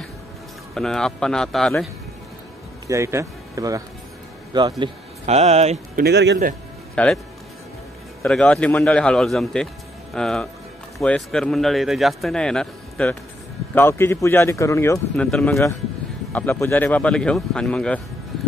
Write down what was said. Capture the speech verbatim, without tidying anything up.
पण आपण आता आलोय या इथं. हे बघा गावातली. हाय, कुणीकडे गेलते शाळेत? तर गावातली मंडळी हळूहळू जमते. वयस्कर मंडळी तर जास्त नाही येणार. तर गावकीची पूजा आधी करून घेऊ, नंतर मग आपला पुजारी बाबाला घेऊ आणि मग.